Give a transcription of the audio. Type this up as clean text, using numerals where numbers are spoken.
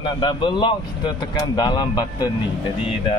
Nak double lock, kita tekan dalam button ni. Jadi